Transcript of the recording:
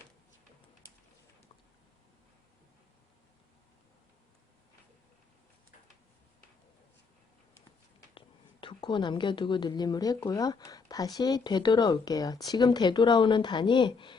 두 코 남겨두고 늘림을 했고요. 다시 되돌아올게요. 지금 되돌아오는 단이